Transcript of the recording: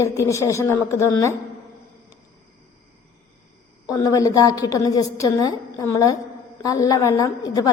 ചേർത്തതിന് ശേഷം നമുക്കിതൊന്ന് വലുതാക്കിയിട്ടൊന്ന് ജസ്റ്റ് ഒന്ന് നമ്മൾ നല്ലവണ്ണം ഇത്.